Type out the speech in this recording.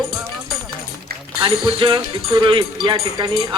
आणि पूज्य भिक्खू रोहित या ठिकाणी.